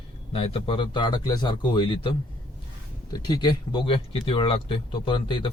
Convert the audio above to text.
नाही तर परत अडकल्यासारखं होईल इथं. तर ठीक आहे, बघूया किती वेळ लागतोय. तोपर्यंत इथं.